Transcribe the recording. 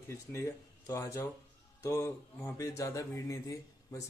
खींचनी है तो आ जाओ। तो वहाँ पे ज़्यादा भीड़ नहीं थी, बस।